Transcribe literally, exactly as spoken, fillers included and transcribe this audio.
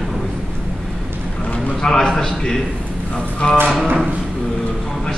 하고 있습니다. 아, 뭐 잘 아시다시피 아, 북한은 그 천구백팔십.